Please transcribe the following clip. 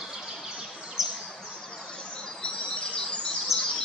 (no speech)